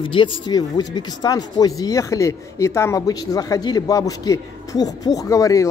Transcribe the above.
В детстве в Узбекистан в поезде ехали, и там обычно заходили бабушки, пух-пух говорили.